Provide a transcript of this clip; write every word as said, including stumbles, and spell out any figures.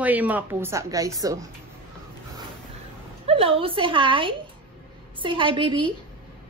Yung mga pusa, guys. So, hello, say hi. Say hi, baby.